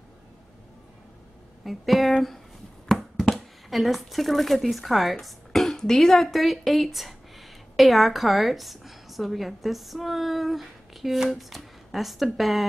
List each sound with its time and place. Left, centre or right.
1.6 s speech: centre
2.9 s a sound: centre
3.7 s speech: centre